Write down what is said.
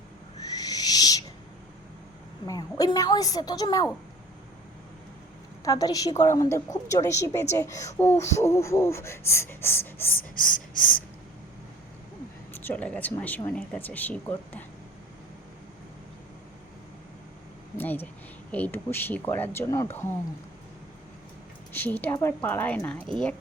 ম্যাও, ওই ম্যাও এসছে তো, ম্যাও তাড়াতাড়ি শি করো, আমাদের খুব জোরে শি পেয়েছে। উফ উফ উফ, চলে গেছে মাসিমণির কাছে শি করতে। এই যে এইটুকু শি করার জন্য ঢং, সেইটা আবার পাড়ায় না, এই এক।